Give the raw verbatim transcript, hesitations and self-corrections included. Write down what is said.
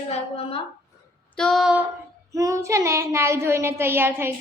વાગવામાં. તો હું છે ને નાહી ધોઈને તૈયાર થઈ.